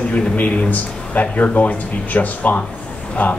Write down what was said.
You into meetings that you're going to be just fine.